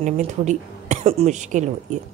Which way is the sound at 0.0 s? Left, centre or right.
Right.